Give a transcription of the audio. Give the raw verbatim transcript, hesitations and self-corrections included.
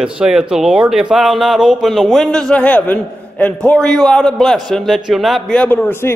Saith the Lord, if I'll not open the windows of heaven and pour you out a blessing that you'll not be able to receive.